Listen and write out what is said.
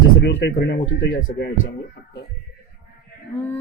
राज्यसभेवर काही परिणाम होतील तर या सगळ्या ह्याच्यामुळे आता?